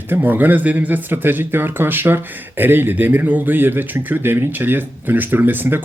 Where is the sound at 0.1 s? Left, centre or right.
Right.